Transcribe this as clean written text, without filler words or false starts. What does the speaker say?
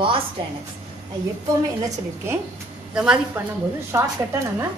Cos tan x. நான் எப்போவுமே என்ன சொல்லியிருக்கேன், இந்த மாதிரி பண்ணும்போது ஷார்ட்கட்டாக நம்ம.